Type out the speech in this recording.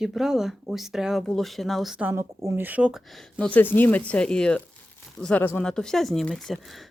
Зібрала, ось треба було ще наостанок у мішок. Ну, це зніметься і зараз вона то вся зніметься.